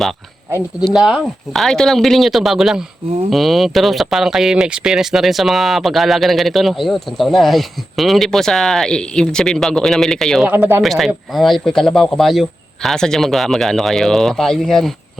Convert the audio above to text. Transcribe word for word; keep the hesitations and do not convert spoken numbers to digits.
Baka. Ay, dito din lang. Ah, ito lang bilhin nyo to bago lang. Mm. Mm, pero sa, parang kayo may experience na rin sa mga pag-aalaga ng ganito, no? Ayun, isang taon na ay. Hmm, hindi po sa, i- ibig sabihin bago kayo namili kayo. Kaya ka madami First time. hayop. Mga hayop ko'y kalabaw, kabayo. Ah, sadyang mag, mag-ano kayo. Paiwihan.